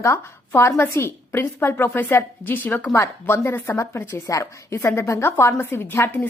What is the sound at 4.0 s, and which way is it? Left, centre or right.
A woman's voice, left.